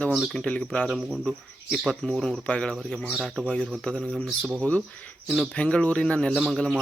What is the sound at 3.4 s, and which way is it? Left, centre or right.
Speech, left.